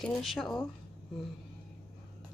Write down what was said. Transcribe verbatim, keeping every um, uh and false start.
Okay na siya, oh. Hmm.